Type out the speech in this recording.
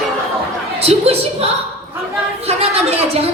죽고 싶어? 하나만 해야지.